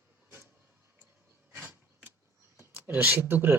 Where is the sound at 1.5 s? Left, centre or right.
Right.